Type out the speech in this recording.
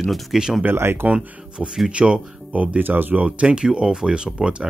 Notification bell icon for future updates as well. Thank you all for your support. I